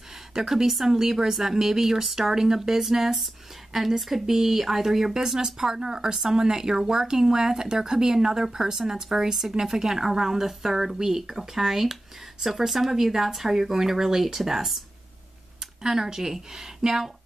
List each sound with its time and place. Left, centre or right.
0.3 s speech: centre
15.8 s speech: centre